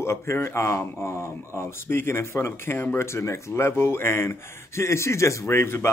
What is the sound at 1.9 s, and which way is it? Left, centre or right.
A man's voice, left.